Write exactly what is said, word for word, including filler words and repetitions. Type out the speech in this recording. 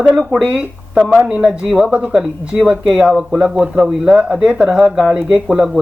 ಮೊದಲು ಕುಡಿ ತಮ್ಮ, ನಿನ್ನ ಜೀವ ಬದುಕಲಿ. ಜೀವಕ್ಕೆ ಯಾವ ಕುಲಗೋತ್ರವೂ ಇಲ್ಲ. ಅದೇ ತರಹ ಗಾಳಿಗೆ ಕುಲಗೋತ್ರ.